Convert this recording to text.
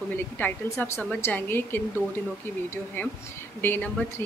मिलेगी। टाइटल से आप समझ जाएंगे किन दो दिनों की वीडियो है। Day number 3।